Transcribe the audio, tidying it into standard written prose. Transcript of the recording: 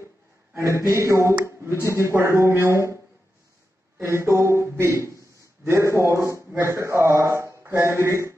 And PQ, which is equal to mu into B. Therefore, vector R can be